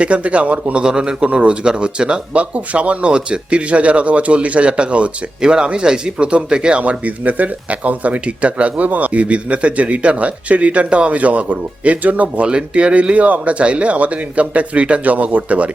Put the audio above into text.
সেখান থেকে আমার কোনো ধরনের কোনো রোজগার হচ্ছে না বা খুব সামান্য হচ্ছে, 30,000 অথবা 40,000 টাকা হচ্ছে। এবার আমি চাইছি প্রথম থেকে আমার বিজনেসের অ্যাকাউন্টস আমি ঠিকঠাক রাখবো এবং বিজনেসের যে রিটার্ন হয় সেই রিটার্নটাও আমি জমা করব। এর জন্য ভলেন্টিয়ারিলিও আমরা চাইলে আমাদের income tax return জমা করতে পারি।